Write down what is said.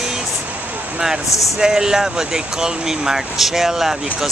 Marcela, but they call me Marchela because